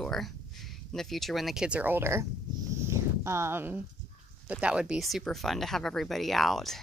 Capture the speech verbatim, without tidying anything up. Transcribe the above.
In the future when the kids are older. Um, but that would be super fun to have everybody out.